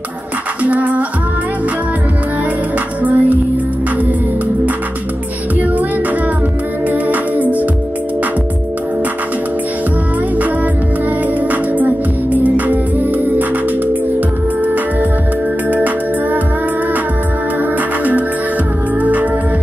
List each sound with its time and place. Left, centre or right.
0.7 s music: right
3.0 s music: right
6.9 s music: right
11.5 s music: right
14.6 s music: right
18.9 s music: right